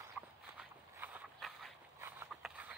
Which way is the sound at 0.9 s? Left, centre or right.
Right.